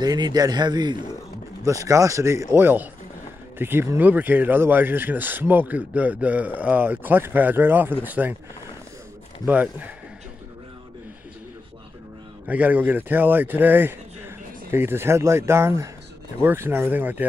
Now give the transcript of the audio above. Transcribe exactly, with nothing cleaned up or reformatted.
They need that heavy viscosity oil to keep them lubricated. Otherwise, you're just gonna smoke the, the, the uh, clutch pads right off of this thing. But I gotta go get a tail light today. Gotta get this headlight done. It works and everything like that.